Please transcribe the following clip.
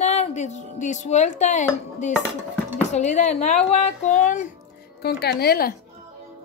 Disuelta en agua con canela.